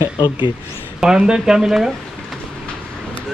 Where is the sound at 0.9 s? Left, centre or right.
Centre.